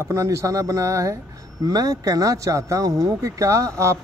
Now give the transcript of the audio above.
अपना निशाना बनाया है। मैं कहना चाहता हूं कि क्या आप।